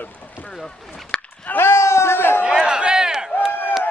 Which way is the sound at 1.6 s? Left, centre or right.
Left.